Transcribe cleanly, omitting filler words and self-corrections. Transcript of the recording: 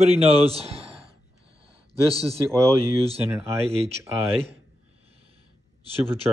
Everybody knows this is the oil you use in an IHI supercharger.